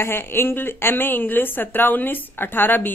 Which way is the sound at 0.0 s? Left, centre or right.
Left.